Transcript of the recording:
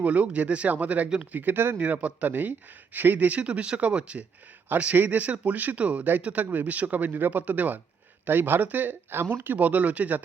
বলুক, যে দেশে আমাদের একজন ক্রিকেটারের নিরাপত্তা নেই, সেই দেশেই তো বিশ্বকাপ হচ্ছে, আর সেই দেশের পুলিশই তো দায়িত্ব থাকবে বিশ্বকাপের নিরাপত্তা দেওয়ার। তাই ভারতে এমন কি বদল হচ্ছে যাতে